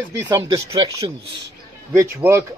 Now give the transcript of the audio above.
Be some distractions which work.